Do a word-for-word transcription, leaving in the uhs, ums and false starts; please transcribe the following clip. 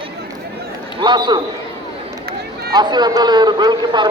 মাসুম, আসিয়া দলের গোলকিপার।